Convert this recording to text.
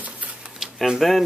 And then